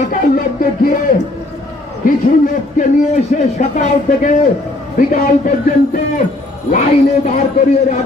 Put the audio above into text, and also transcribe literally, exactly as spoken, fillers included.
টাকার লোভ দেখিয়ে কিছু লোককে নিয়ে এসে সকাল থেকে বিকাল পর্যন্ত লাইনে দাঁড় করিয়ে।